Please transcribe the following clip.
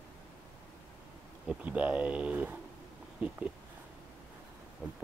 Et puis ben,